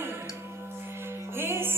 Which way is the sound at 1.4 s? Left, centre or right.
Right.